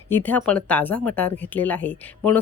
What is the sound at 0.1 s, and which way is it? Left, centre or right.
Speech, centre.